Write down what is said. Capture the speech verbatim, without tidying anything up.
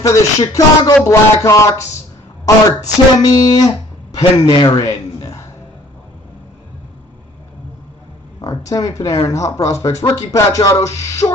For the Chicago Blackhawks, Artemi Panarin. Artemi Panarin, Hot Prospects, rookie patch auto, short.